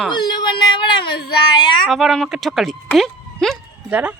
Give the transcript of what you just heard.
उल्लू बनाया, बड़ा मजा आया। আবার আমাকে ঠকালি। হ্যাঁ, হুম, দাঁড়া।